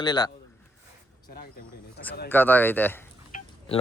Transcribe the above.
ಇಲ್ಲ, ಸಖತ್ತಾಗೈತೆ.